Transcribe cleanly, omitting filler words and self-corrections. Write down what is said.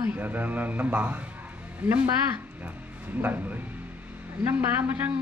Dạ, là năm ba. Năm ba. Dạ, 970. Năm ba mà răng.